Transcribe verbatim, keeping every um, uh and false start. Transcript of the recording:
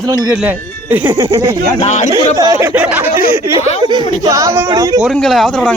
இல்ல, நான் அனுப்பிடுறேன். பொருங்களை அவசரப்படாங்க.